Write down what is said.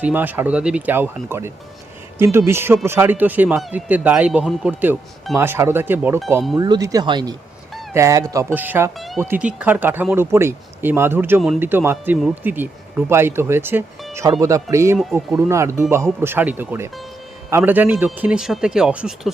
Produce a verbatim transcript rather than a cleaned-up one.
শ্রীমা সারদা দেবীকে আহ্বান করেন। কিন্তু বিশ্ব প্রসারিত সেই মাতৃত্বের দায় বহন করতেও মা সারদাকে বড় কম মূল্য দিতে হয়নি। ত্যাগ, তপস্যা ও তিতিক্ষার কাঠামোর উপরেই এই মাধুর্যমণ্ডিত মাতৃমূর্তিটি রূপায়িত হয়েছে, সর্বদা প্রেম ও করুণার দুবাহু প্রসারিত করে। আমরা জানি, দক্ষিণেশ্বর থেকে অসুস্থ।